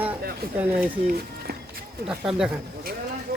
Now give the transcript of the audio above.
এখানে আইছি ডাক্তার দেখান।